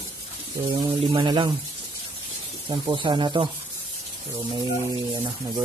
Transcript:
So yung lima na lang. 10 sana to. So may ano, nag